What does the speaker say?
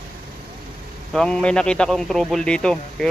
So ang may nakita kong trouble dito. Pero